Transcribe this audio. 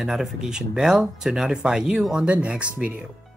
The notification bell to notify you on the next video.